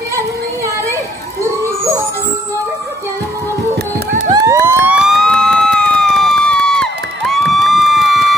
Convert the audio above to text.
Ano nangyari? Narinig ko ang mga sasakyan ng mga buhay.